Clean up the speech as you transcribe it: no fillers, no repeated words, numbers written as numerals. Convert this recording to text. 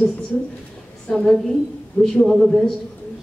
छु। Samragyee, wish you all the best.